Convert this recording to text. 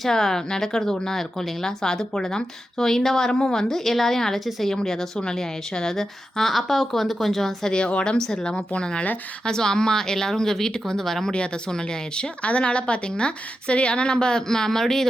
நடக்கிறது ஒன்றா இருக்கும் இல்லைங்களா? ஸோ அது போல தான். ஸோ இந்த வாரமும் வந்து எல்லாரையும் அழைச்சி செய்ய முடியாத சூழ்நிலை ஆயிடுச்சு. அதாவது அப்பாவுக்கு வந்து கொஞ்சம் சரியாக உடம்பு சரியில்லாமல் போனனால, ஸோ அம்மா எல்லோரும் இங்கே வீட்டுக்கு வந்து வர முடியாத சூழ்நிலை ஆயிடுச்சு. அதனால் பார்த்திங்கன்னா சரி, ஆனால் நம்ம மறுபடியும் இது.